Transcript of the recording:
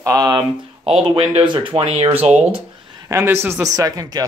All the windows are 20 years old. And this is the second guest.